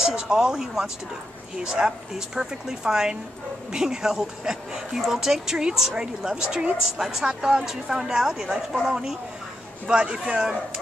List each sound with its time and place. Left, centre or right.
0.1 s a woman's voice: centre